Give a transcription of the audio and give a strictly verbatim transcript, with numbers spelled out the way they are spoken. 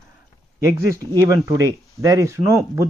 Exist even today. There is no Buddha.